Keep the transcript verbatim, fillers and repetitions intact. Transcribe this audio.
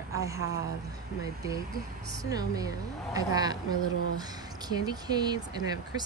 I have my big snowman. I got my little candy canes, and I have a Christmas